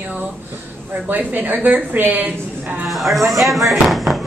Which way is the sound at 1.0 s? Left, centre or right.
Right.